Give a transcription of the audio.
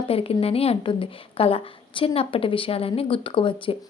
పెరిగిందని అంటుంది కళ. చిన్నప్పటి విషయాలన్నీ గుర్తుకు వచ్చి.